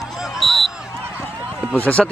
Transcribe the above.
Pues esa.